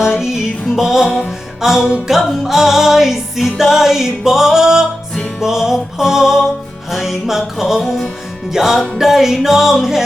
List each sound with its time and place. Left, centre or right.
0.0 s music: centre